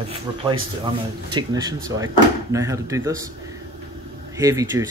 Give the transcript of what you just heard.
I've replaced it. I'm a technician, so I know how to do this. Heavy duty.